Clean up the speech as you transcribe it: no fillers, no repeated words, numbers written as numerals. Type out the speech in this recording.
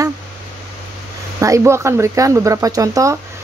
Nah, Ibu akan berikan beberapa contoh.